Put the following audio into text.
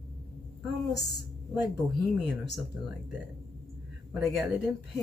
Almost like bohemian or something like that. But I got it in pink.